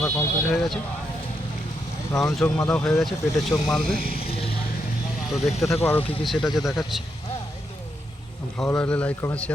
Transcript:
Complete হয়ে গেছে, round চোখ মাথাও হয়ে গেছে, পেটের চোখ মারবে। তো দেখতে থাকো, আরও কী কী সেট আছে দেখাচ্ছি। ভালো লাগলে like, comment, share.